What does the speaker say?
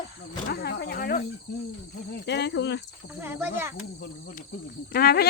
เอาให้พ่อใหญ่มาลูก เดี๋ยวในถุงน่ะ เอาให้พ่อใหญ่